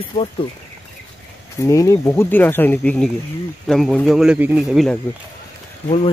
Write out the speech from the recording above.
Spot তো নেই নেই, বহুত দিন আসা হয়নি পিকনিকে। এরকম বন জঙ্গলে পিকনিক হেভি লাগবে। বলবো।